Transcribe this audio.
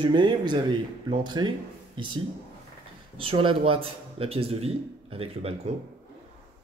Résumé, vous avez l'entrée ici. Sur la droite, la pièce de vie avec le balcon.